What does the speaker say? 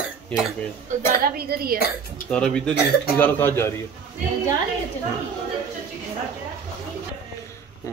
यहीं पे। तो ज़ारा भी इधर ही है। ज़ारा भी इधर ही है, ज़ारा साथ जा रही है। जा रही है, चलो।